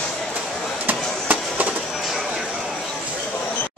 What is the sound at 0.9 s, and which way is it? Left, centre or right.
Chop, right.